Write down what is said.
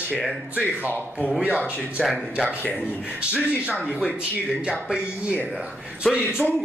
前最好不要去占人家便宜，实际上你会替人家背业的。所以中。